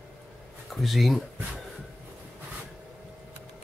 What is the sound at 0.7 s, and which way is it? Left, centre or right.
Speech, centre.